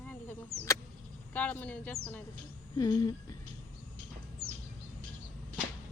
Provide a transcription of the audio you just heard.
आणलं मग काळं म्हणे जास्त नाही दिसत. हम्म.